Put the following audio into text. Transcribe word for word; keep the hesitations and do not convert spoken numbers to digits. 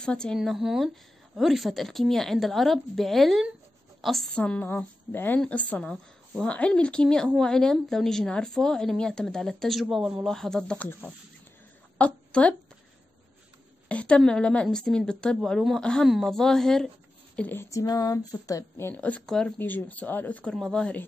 عندنا هون عرفت الكيمياء عند العرب بعلم الصنعة، بعلم الصنعة. وعلم الكيمياء هو علم لو نيجي نعرفه علم يعتمد على التجربة والملاحظة الدقيقة. الطب، اهتم علماء المسلمين بالطب وعلومه. أهم مظاهر الاهتمام في الطب، يعني أذكر، بيجي سؤال أذكر مظاهر.